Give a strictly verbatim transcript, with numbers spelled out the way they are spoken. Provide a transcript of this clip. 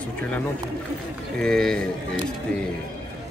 ocho de la noche. Eh, este,